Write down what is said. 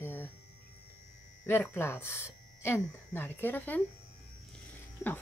De werkplaats en naar de caravan. Nou,